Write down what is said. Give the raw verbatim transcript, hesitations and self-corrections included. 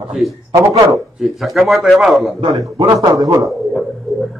Sí. ¿Estamos claros? Sí, sacamos esta llamada, Orlando. Dale. Buenas tardes, hola.